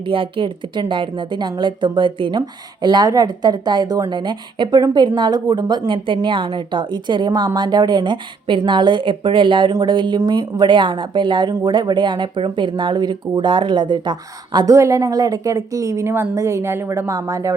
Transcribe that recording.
റെഡിയാക്കി എടുത്തിട്ടുണ്ടായിരുന്നത്. ഞങ്ങൾ എത്തുമ്പോഴത്തേനും എല്ലാവരും അടുത്തടുത്തായതുകൊണ്ട് തന്നെ എപ്പോഴും പെരുന്നാൾ കൂടുമ്പോൾ ഇങ്ങനെ തന്നെയാണ് കേട്ടോ. ഈ ചെറിയ മാമാന്റെ അവിടെയാണ് പെരുന്നാൾ എപ്പോഴും എല്ലാവരും കൂടെ, വല്യമ്മ ഇവിടെയാണ്. അപ്പോൾ എല്ലാവരും കൂടെ ഇവിടെയാണ് എപ്പോഴും പെരുന്നാൾ ഇവർ കൂടാറുള്ളത് കേട്ടോ. അതുമല്ല ഞങ്ങൾ ഇടയ്ക്കിടയ്ക്ക് ലീവിന് വന്നു കഴിഞ്ഞാലും ഇവിടെ മാമാന്റെ അവിടെ.